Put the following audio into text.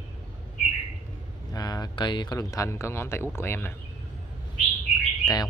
Cây có đường thân có ngón tay út của em nè, cao.